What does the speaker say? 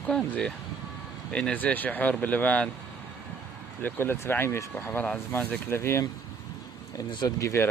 כאן זה. הנה זה שחור בלבן. לכל הצבעים יש פה, חבל על הזמן, זה כלבים. הנה זאת גברת.